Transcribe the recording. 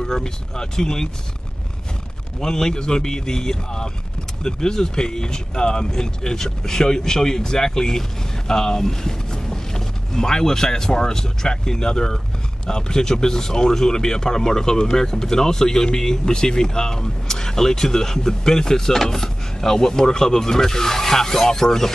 Going to be two links. One link is going to be the business page and show you exactly my website as far as attracting other potential business owners who want to be a part of Motorclub of America. But then also you're going to be receiving a link to the benefits of what Motor Club of America has to offer the